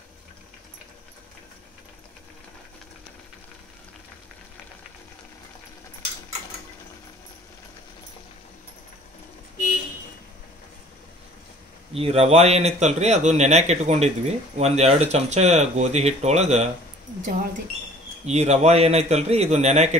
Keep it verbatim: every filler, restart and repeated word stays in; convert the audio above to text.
ಈ ರವಾ ಏನಿತ್ತಲ್ರಿ ಅದು ನೆನೆಯಾಕೆ ಇಟ್ಕೊಂಡಿದ್ವಿ. ಒಂದು ಎರಡು ಚಮಚ ಗೋಧಿ ಹಿಟ್ಟೊಳಗೆ ಜೋಳದ ಈ ರವಾ ಏನೈತಲ್ರಿ ಇದು ನೆನೆಯಾಕೆ.